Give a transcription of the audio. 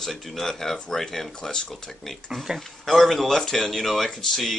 I do not have right-hand classical technique. Okay. However, in the left hand, you know, I can see